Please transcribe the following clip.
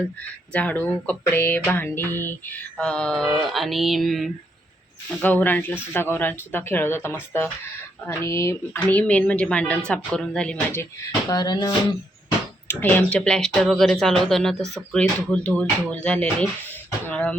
झाडू, कपडे, भांडी आणि गौरांशसुद्धा खेळत होता मस्त. आणि आणि मेन म्हणजे भांडण साफ करून झाली माझे, कारण हे आमचे प्लॅस्टर वगैरे चालू होतं ना, तर सगळी धूल धूल धूल झालेली.